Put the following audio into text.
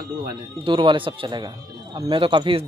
दूर वाले सब चलेगा। अब मैं तो काफ़ी।